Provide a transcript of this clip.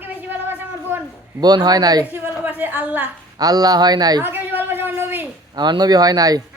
বেশি ভালোবাসে আমার বোন। বোন হয় নাই। বেশি ভালোবাসে আল্লাহ। আল্লাহ হয় নাই। আমাকে বেশি ভালোবাসে আমার নবী। আমার নবী হয় নাই।